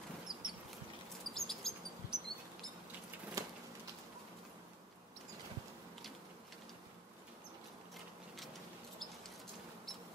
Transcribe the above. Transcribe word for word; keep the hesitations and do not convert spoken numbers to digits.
(no speech)